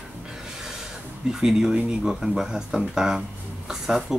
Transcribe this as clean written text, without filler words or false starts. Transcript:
Di video ini gue akan bahas tentang satu